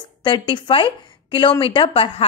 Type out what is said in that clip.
35 km per hour.